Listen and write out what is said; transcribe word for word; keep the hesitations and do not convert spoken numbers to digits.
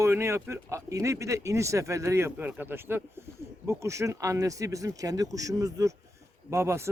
Oyunu yapıyor. İni bir de iniş seferleri yapıyor arkadaşlar. Bu kuşun annesi bizim kendi kuşumuzdur. Babası.